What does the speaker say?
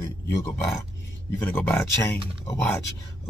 You'll go buy. You finna go buy a chain, a watch, a